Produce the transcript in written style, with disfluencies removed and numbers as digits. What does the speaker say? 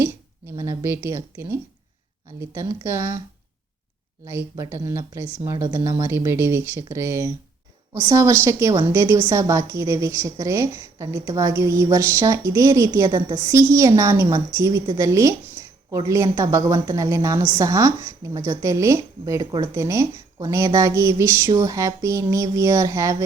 ನಿಮ್ಮನ್ನು ಭೇಟಿ ಆಗ್ತೀನಿ. ಅಲ್ಲಿ ತನಕ ಲೈಕ್ ಬಟನನ್ನು ಪ್ರೆಸ್ ಮಾಡೋದನ್ನು ಮರಿಬೇಡಿ ವೀಕ್ಷಕರೇ. ಹೊಸ ವರ್ಷಕ್ಕೆ ಒಂದೇ ದಿವಸ ಬಾಕಿ ಇದೆ ವೀಕ್ಷಕರೇ. ಖಂಡಿತವಾಗಿಯೂ ಈ ವರ್ಷ ಇದೇ ರೀತಿಯಾದಂಥ ಸಿಹಿಯನ್ನು ನಿಮ್ಮ ಜೀವಿತದಲ್ಲಿ ಕೊಡಲಿ ಅಂತ ಭಗವಂತನಲ್ಲಿ ನಾನು ಸಹ ನಿಮ್ಮ ಜೊತೆಯಲ್ಲಿ ಬೇಡ್ಕೊಳ್ತೇನೆ. ಕೊನೆಯದಾಗಿ, wish you happy new year, have.